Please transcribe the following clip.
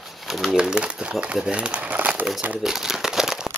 And when you lift the bag, the inside of it.